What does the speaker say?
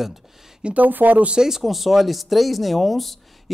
Então, fora os 6 consoles, 3 neons.